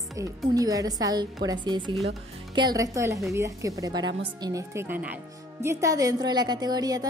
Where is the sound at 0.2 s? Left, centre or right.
Centre.